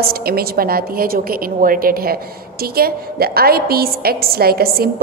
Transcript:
Image बनाती है जो कि इन्वर्टेड है, ठीक है। The eye piece acts like a simple